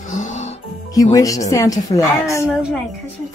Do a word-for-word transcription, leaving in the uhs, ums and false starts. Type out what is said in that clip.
He wished Santa for that. I removed my Christmas.